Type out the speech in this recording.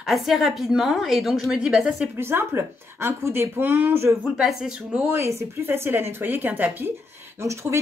assez rapidement. Et donc je me dis, bah ça c'est plus simple. Un coup d'éponge, vous le passez sous l'eau et c'est plus facile à nettoyer qu'un tapis. Donc je trouvais